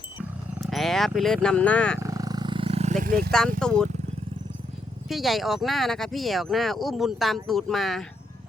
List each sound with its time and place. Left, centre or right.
0.2 s roaring cats: centre
2.0 s roar: centre; by 3.3 s right
3.6 s speech: centre
5.0 s speech: centre